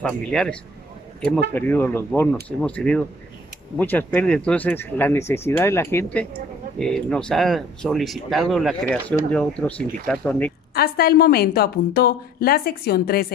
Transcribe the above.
Familiares, hemos perdido los bonos, hemos tenido muchas pérdidas, entonces la necesidad de la gente nos ha solicitado la creación de otro sindicato anexo. Hasta el momento, apuntó, la sección 13.